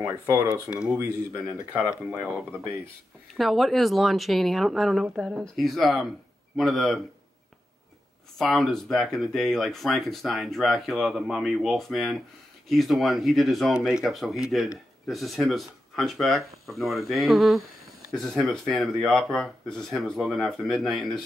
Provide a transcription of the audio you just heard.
White photos from the movies he's been in to cut up and lay all over the base. Now, what is Lon Chaney? I don't know what that is. He's one of the founders back in the day, like Frankenstein, Dracula, the Mummy, Wolfman. He's the one, he did his own makeup, so he did, this is him as Hunchback of Notre Dame. This is him as Phantom of the Opera. This is him as London After Midnight, and this